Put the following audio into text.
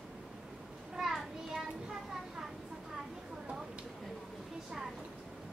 กราบเรียนท่านประธานสภาที่เคารพ ดิฉัน